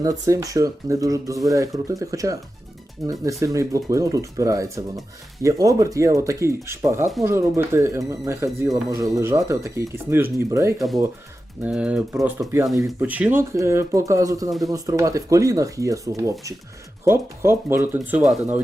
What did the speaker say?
Над цим, що не дуже дозволяє крутити, хоча не сильно і блокує. Ну, тут впирається воно. Є оберт, є отакий шпагат може робити, Мехадзіла може лежати, отакий якийсь нижній брейк або просто п'яний відпочинок показувати нам, демонструвати. В колінах є суглобчик. Хоп-хоп, може танцювати на.